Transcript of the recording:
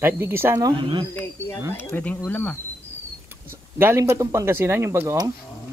Kahit di gisa, no? Pwedeng ulam ah. Galing ba itong Pangasinan yung bagoong?